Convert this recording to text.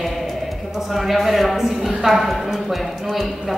Che possano riavere la possibilità che comunque noi da